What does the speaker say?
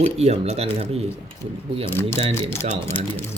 เอี่ยมแล้วกันครับพี่ผู้เอี่ยมนี้ได้เหรียญเก่ามาเหรียญ